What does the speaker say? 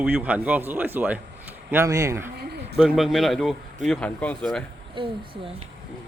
วิวผ่านกล้องสวยสวยงามแห้งนะเบิ่งเบิ่งไม่หน่อยดูวิวผ่านกล้องสวยไหม เออ สวย